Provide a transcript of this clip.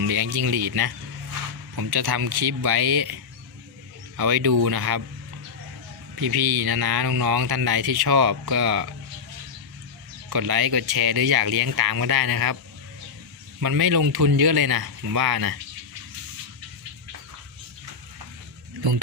เลี้ยงจิ้งหรีดนะ ผมจะทำคลิปไว้ เอาไว้ดูนะครับ พี่ๆนะๆน้องๆท่านใดที่ชอบก็ กดไลค์กดแชร์หรืออยากเลี้ยงตามก็ได้นะครับ มันไม่ลงทุนเยอะเลยนะผมว่านะ ลง